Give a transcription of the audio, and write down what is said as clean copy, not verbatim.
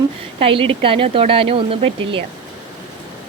കയ്യിലെടുക്കാനോ തൊടാനോ ഒന്നും പറ്റില്ല.